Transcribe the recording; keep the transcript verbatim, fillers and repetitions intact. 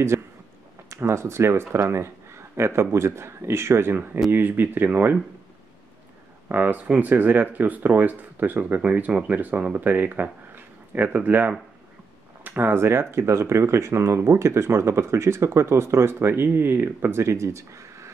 Видим, у нас вот с левой стороны это будет еще один U S B три ноль с функцией зарядки устройств. То есть вот как мы видим, вот нарисована батарейка. Это для зарядки даже при выключенном ноутбуке, то есть можно подключить какое-то устройство и подзарядить.